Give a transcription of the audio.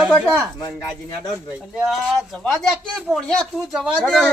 બેટા. મંગાજીને હેડો ને ભાઈ. અલ્યા, જવા દે કે ભોણિયા, તું જવા દે.